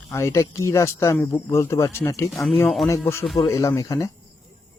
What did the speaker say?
আর এটা কি রাস্তা আমি বলতে পারছি না ঠিক, আমিও অনেক বছর পর এলাম এখানে।